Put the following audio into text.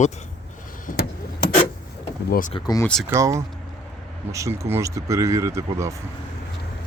От. Будь ласка, кому цікаво, машинку можете перевірити по ДАФу.